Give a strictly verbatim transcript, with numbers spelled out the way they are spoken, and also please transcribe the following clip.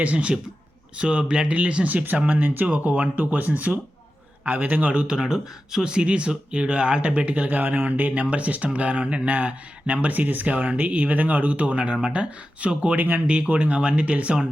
Relationship so blood relationship సంబంధించి ఒక one two questions ఆ విధంగా అడుగుతున్నాడు. సో సిరీస్ ఈడు ఆల్ఫాబెటికల్ కానివ్వండి, నెంబర్ సిస్టమ్ కానివ్వండి, నా నెంబర్ సిరీస్ కానివ్వండి, ఈ విధంగా అడుగుతూ ఉన్నాడు అనమాట. So coding and D coding అవన్నీ తెలిసే ఉండాలి.